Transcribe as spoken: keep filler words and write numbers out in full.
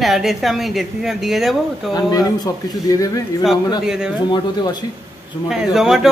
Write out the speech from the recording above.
অ্যাড্রেসটা আমি ডেসক্রিপশনে দিয়ে দেবো। তো মেনু সব কিছু দিয়ে দেবে। ইভেন আমরা দিয়ে দেবে। জোম্যাটোতেও আসি। হ্যাঁ, জোম্যাটো।